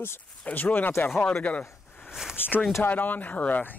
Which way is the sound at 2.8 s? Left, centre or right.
Left.